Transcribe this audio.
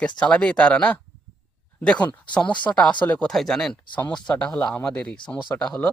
Case চালাবেই তারা না। দেখুন, সমস্যাটা আসলে কোথায় জানেন? সমস্যাটা হলো আমাদেরই, সমস্যাটা হলো।